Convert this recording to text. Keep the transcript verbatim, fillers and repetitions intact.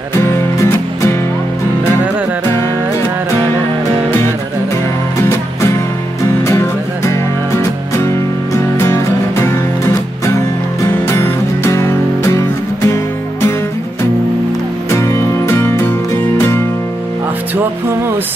Αυτό που μου.